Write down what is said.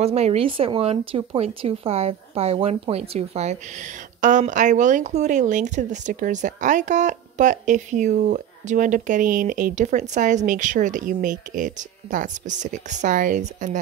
Was my recent one, 2.25 by 1.25. I will include a link to the stickers that I got, but if you do end up getting a different size, make sure that you make it that specific size and that